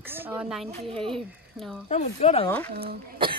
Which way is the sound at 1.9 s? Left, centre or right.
Left.